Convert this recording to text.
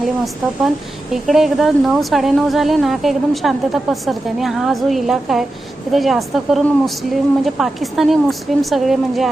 मस्त. पण इकडे एकदा 9, 9:30 झाले ना की एकदम शांतता पसरते. आणि हा जो इलाका आहे तिथे जास्त करून मुस्लिम, म्हणजे पाकिस्तानी मुस्लिम सगळे म्हणजे.